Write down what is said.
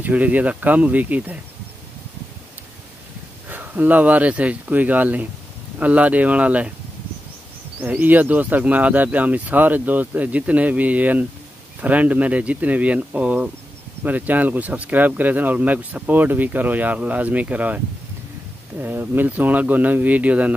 چھوڑے زیادہ کم وی کیتا ہے۔ اللہ وارث ہے، کوئی ڳالھ نہیں، اللہ ݙیوݨ والا ہے۔ تے ایہا دوست تک میں آہدا پیا ہم، سارے دوست جتنے وی ہن، فرینڈ میرے جتنے وی ہن، او میرے چینل کوں سبسکرائب کریسن اور میکوں سپورٹ وی کرو یار، لازمی کرو۔ تے ملسوں ہݨ اڳوں نویں ویڈیو دے نال۔